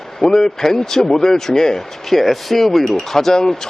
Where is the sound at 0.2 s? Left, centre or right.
Centre.